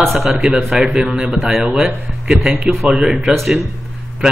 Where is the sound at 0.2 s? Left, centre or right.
Centre.